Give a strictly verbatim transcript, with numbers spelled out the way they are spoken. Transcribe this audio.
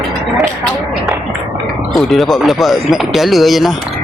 Oh, dia dapat dapat piala aja nah.